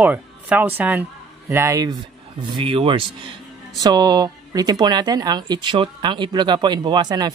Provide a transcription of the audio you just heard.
4,000 live viewers. So, ulitin po natin, ang Eat Bulaga po ay nabawasan ng